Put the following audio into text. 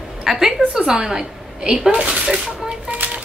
I think this was only like $8 or something like that.